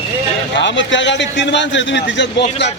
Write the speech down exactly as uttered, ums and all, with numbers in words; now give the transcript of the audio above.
हा, मग त्या गाडीत तीन माणसं आहे, तुम्ही तिच्यात बॉक्स टाक.